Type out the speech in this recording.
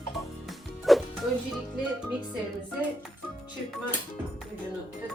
Öncelikle mikserimize çırpma ucunu.